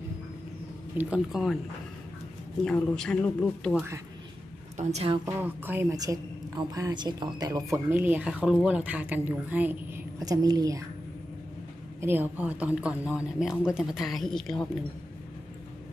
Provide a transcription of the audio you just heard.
เป็นก้อนๆนี่เอาโลชั่นลูบๆตัวค่ะ ตอนเช้าก็ค่อยมาเช็ดเอาผ้าเช็ดออกแต่หลบฝนไม่เลียค่ะเขารู้ว่าเราทากันยุงให้เขาจะไม่เลีย เดี๋ยวพอตอนก่อนนอนแม่อ้อมก็จะมาทาให้อีกรอบหนึ่ง